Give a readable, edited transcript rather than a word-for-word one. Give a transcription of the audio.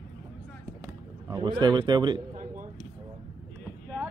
All right, we'll stay with it, stay with it.